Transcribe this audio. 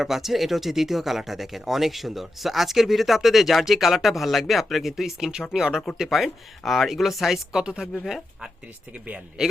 পাচ্ছেন। এটা হচ্ছে দ্বিতীয় কালারটা, দেখেন অনেক সুন্দর। সো আজকের ভিডিওতে আপনাদের যার যে কালারটা ভালো লাগবে আপনারা কিন্তু স্ক্রিনশট নিয়ে অর্ডার করতে পারেন। আর এগুলো সাইজ কত থাকবে ভাইয়া? 38 থেকে 42।